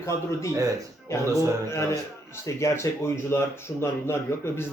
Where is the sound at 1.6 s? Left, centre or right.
Left.